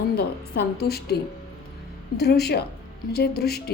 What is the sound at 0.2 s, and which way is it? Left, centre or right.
A woman's voice, left.